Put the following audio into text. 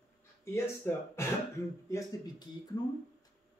Erste Begegnung.